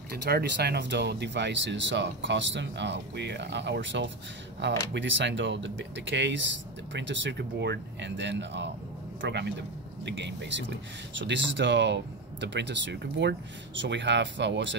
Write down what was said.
The entire design of the device is custom. We ourselves, we designed the case, the printed circuit board, and then programming the game basically. So this is the printed circuit board. So we have what's